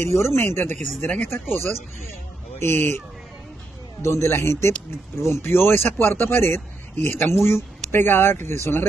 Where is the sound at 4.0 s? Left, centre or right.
Left.